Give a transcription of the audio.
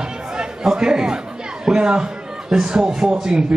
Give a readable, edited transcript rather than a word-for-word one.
Okay, we're gonna. This is called 14.